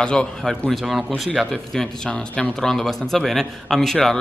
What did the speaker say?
Caso alcuni ci avevano consigliato, effettivamente ci stiamo trovando abbastanza bene a miscelarlo.